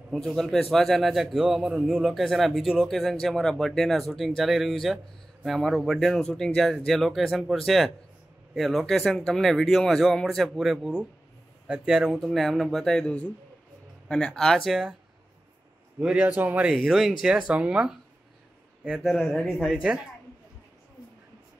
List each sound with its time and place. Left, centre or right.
0.1 s a man's voice: centre
16.0 s a man's voice: centre
16.7 s a man's voice: centre
19.0 s a man's voice: centre
19.5 s a man's voice: centre